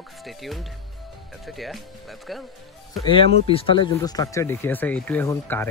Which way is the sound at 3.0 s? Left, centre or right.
Centre.